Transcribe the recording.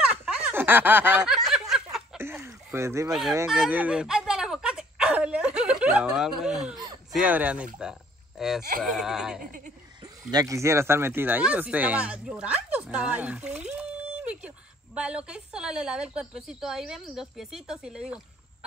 Pues sí, para que vean que sí. Ay, dale, enfocate. Cabal, sí, Adrianita. Esa. Ya quisiera estar metida ahí usted. Estaba llorando, estaba ahí. Que me quiero. Va, lo que hice solo le lavé el cuerpecito ahí, ven, los piecitos, y le digo,